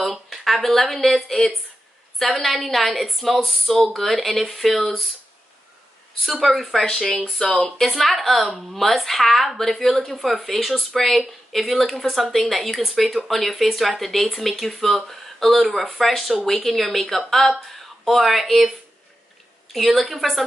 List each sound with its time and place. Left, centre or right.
0.0 s a sound: centre
1.1 s speech: centre
6.2 s speech: centre
6.7 s speech: centre
7.4 s speech: left
7.7 s speech: centre
19.7 s speech: centre